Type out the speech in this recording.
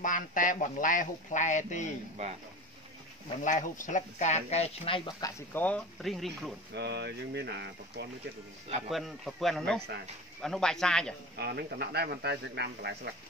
បានតែបន្លែហូបផ្លែទេ បាទ បន្លែហូបស្លឹកការកែច្នៃរបស់កសិកររៀងរៀងខ្លួន។ យើងមានអាប្រព័ន្ធមួយទៀត អាប្រព័ន្ធនោះ អានោះបាច់សាច់ អាហ្នឹងតំណក់ដែរ ប៉ុន្តែយើងដាំបន្លែស្លឹក។